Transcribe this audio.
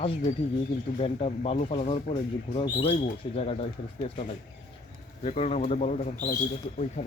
আসবে ঠিকই, কিন্তু ভ্যানটা বালু ফালানোর পরে যে ঘুরাইবো সেই জায়গাটা এখানে স্পেসটা নাই, যে কারণে আমাদের বালুটা এখন ফালাইতে হইতেছে ওইখানে।